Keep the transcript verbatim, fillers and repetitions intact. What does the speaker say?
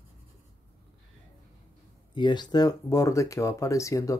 Y este borde que va apareciendo.